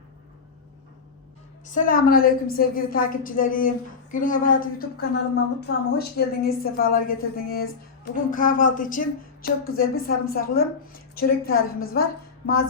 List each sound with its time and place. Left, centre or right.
1.6 s a woman's voice: left